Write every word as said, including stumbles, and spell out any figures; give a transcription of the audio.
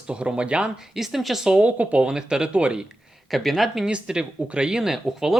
Громадян із тимчасово окупованих територій. Кабінет міністрів України ухвалив.